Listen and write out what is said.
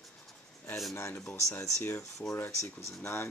Add a 9 to both sides here. 4x equals a 9.